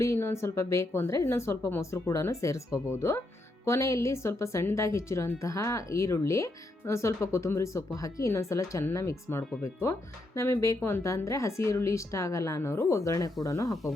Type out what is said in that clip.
ಇನ್ನೊಂದು ಸ್ವಲ್ಪ ಬೇಕು ಅಂದರೆ ಇನ್ನೊಂದು ಸ್ವಲ್ಪ ಮೊಸರು ಕೂಡ ಸೇರಿಸ್ಕೋಬೋದು. ಕೊನೆಯಲ್ಲಿ ಸ್ವಲ್ಪ ಸಣ್ಣದಾಗಿ ಹೆಚ್ಚಿರುವಂತಹ ಈರುಳ್ಳಿ, ಸ್ವಲ್ಪ ಕೊತ್ತಂಬರಿ ಸೊಪ್ಪು ಹಾಕಿ ಇನ್ನೊಂದು ಸಲ ಚೆನ್ನಾಗಿ ಮಿಕ್ಸ್ ಮಾಡ್ಕೋಬೇಕು. ನಮಗೆ ಬೇಕು ಅಂತ ಅಂದರೆ ಹಸಿ ಈರುಳ್ಳಿ ಇಷ್ಟ ಆಗಲ್ಲ ಅನ್ನೋರು ಒಗ್ಗರಣೆ ಕೂಡ ಹಾಕೋಬೋದು.